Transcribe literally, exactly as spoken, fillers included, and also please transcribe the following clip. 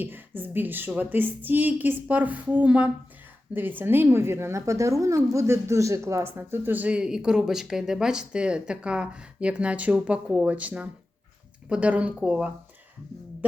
Збільшувати стійкість парфума. Дивіться, неймовірно, на подарунок буде дуже класно. Тут уже і коробочка йде, бачите, така, як наче упаковочна, подарункова.